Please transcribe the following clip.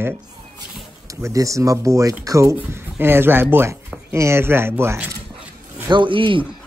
But this is my boy Colt. And that's right, boy. And that's right, boy. Go eat.